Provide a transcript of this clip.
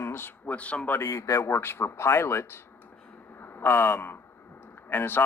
With somebody that works for Pilot, and it's